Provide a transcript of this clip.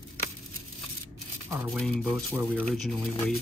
Our weighing boats where we originally weighed